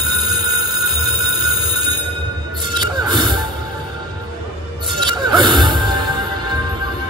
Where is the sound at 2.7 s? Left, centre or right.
Centre.